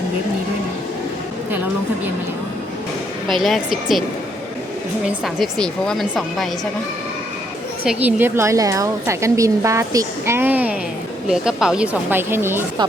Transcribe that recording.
เว็บนี้ด้วยนะ แต่เราลงทะเบียนมาแล้ว ใบแรก 17 เป็น 34 เพราะว่ามัน 2 ใบใช่ปะเช็คอินเรียบร้อยแล้ว สายการบินบาติกแอร์เหลือกระเป๋าอยู่ 2 ใบแค่นี้ต่อ